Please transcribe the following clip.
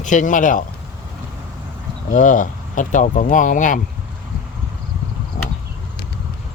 เข่งมาแล้ว เออ คันเก่าก็งองามๆ